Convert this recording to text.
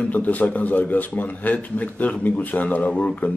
Տնտեսական զարգացման հետ մեկտեղ միգուցե հնարավոր կլինի։